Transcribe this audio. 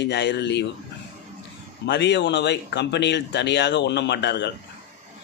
ஞாயிறு லீவு. மதிய உணவை கம்பெனியில் தனியாக உண்ண மாட்டார்கள்.